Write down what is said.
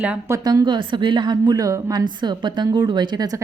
पतंग सगळे लहान मुलं माणसं पतंग उडवायचे. त्याचं.